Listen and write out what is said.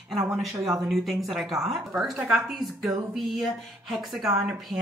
And I want to show y'all the new things that I got. First, I got these Govee hexagon